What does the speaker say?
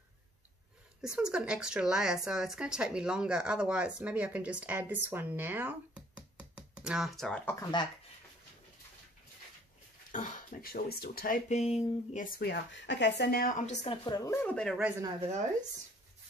This one's got an extra layer, so it's going to take me longer. Otherwise, maybe I can just add this one now. Ah, it's all right. I'll come back. Oh, make sure we're still taping. Yes, we are. Okay, so now I'm just going to put a little bit of resin over those.